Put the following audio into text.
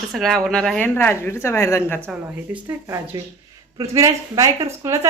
सगळं आवरणार आहे आणि राजवीरचा बाहेर दंगा चालू आहे. दिसतोय का राजवीर? पृथ्वीराज, बाय कर, स्कूलला.